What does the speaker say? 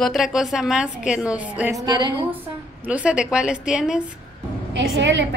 Otra cosa más que nos quieren. Blusa. ¿Blusas de cuáles tienes? Es L,